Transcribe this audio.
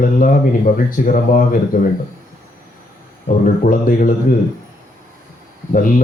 எல்லாம் இனி மகிழ்ச்சிகரமாக இருக்க வேண்டும். அவர்கள் குழந்தைகளுக்கு நல்ல.